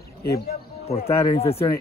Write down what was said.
E portare l'infezione.